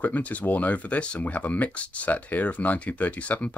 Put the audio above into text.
Equipment is worn over this, and we have a mixed set here of 1937